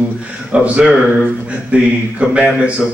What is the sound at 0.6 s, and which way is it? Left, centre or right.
Speech, right.